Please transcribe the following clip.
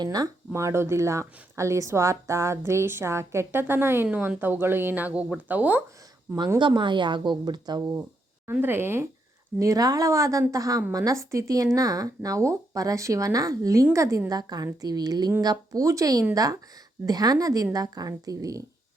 ಮಾಡೋದಿಲ್ಲ. ಅಲ್ಲಿ ಸ್ವಾರ್ಥ, ದ್ವೇಷ, ಕೆಟ್ಟತನ ಎನ್ನುವಂಥವುಗಳು ಏನಾಗೋಗ್ಬಿಡ್ತಾವು? ಮಂಗಮಾಯ ಆಗೋಗ್ಬಿಡ್ತಾವು. ಅಂದರೆ ನಿರಾಳವಾದಂತಹ ಮನಸ್ಥಿತಿಯನ್ನು ನಾವು ಪರಶಿವನ ಲಿಂಗದಿಂದ ಕಾಣ್ತೀವಿ, ಲಿಂಗ ಪೂಜೆಯಿಂದ, ಧ್ಯಾನದಿಂದ ಕಾಣ್ತೀವಿ.